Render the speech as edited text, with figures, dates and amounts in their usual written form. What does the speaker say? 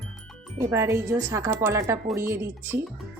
এবার এই যে শাঁখা পলাটা পরিয়ে দিচ্ছি।